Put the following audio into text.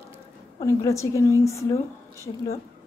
অনেকগুলো chicken wings ছিল, সেগুলো।